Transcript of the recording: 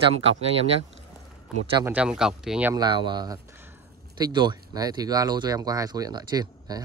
Trăm cọc nha anh em nhé. 100% cọc thì anh em nào mà thích rồi đấy thì cứ alo cho em qua hai số điện thoại trên. Đấy.